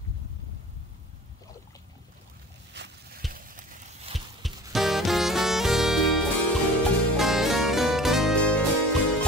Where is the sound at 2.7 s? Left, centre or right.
Right.